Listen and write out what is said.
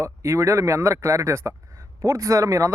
ఈ వీడియోలో మీ అందరికి క్లారిటీ ఇస్తా. పూర్తి స్థాయిలో మీరు.